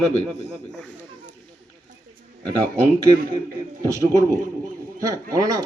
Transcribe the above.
শোনাবে? একটা অঙ্কের প্রশ্ন করব। হ্যাঁ, করো না।